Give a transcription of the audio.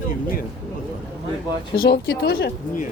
Ні. Жовті теж? Ні.